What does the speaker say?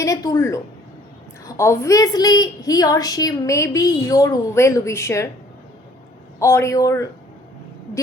টেনে তুললো। Obviously he or she may be your well wisher or your